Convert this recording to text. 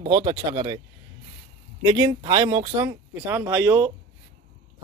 बहुत अच्छा करे। लेकिन थाईमोक्सम किसान भाइयों,